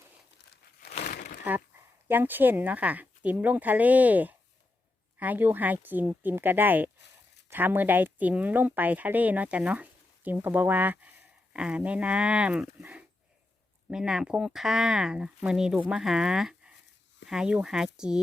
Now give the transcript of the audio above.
ครับอย่างเช่นเนาะค่ะ ติ๋มลงทะเล หาอยู่หากินติ๋มก็ได้ ถ้ามือใดติ๋มลงไปทะเลเนาะจ้ะเนาะติ๋มก็บอกว่า แม่น้ำคงคาเนาะมื้อนี้ลูกมาหา หาอยู่หากิ